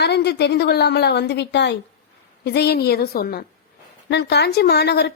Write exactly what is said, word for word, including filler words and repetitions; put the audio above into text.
யாரென்று தெரிந்து கொள்ளாமலா வந்துவிட்டாய்? விஜயன் ஏதோ சொன்னான். நான் காஞ்சி மாநகருக்கு.